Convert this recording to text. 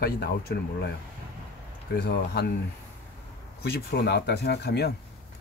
까지 나올 줄은 몰라요. 그래서 한 90% 나왔다 생각하면.